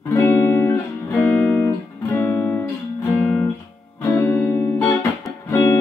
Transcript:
(no speech)